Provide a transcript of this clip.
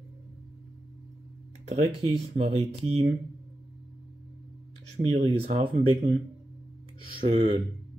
Dreckig, maritim, schmieriges Hafenbecken. Schön.